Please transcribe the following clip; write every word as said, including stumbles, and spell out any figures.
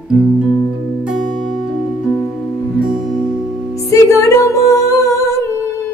Sigaramın.